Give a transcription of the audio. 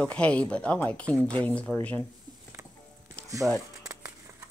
Okay, but I like King James Version. But